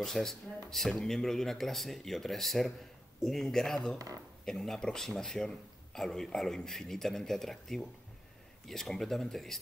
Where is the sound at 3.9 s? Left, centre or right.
Right.